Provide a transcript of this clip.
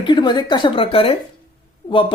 सर्किटमध्ये कशा प्रकारे वापर.